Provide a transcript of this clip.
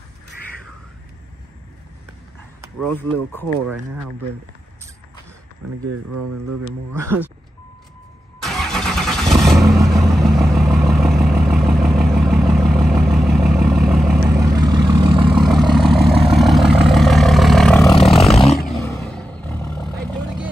Road's a little cold right now, but I'm gonna get it rolling a little bit more.